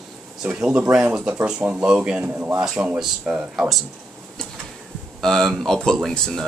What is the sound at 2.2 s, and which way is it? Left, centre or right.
Speech, right.